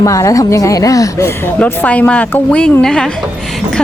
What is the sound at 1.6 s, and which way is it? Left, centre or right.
A woman's voice, centre.